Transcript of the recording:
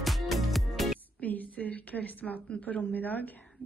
Spiser kveldsmaten på rommet i dag.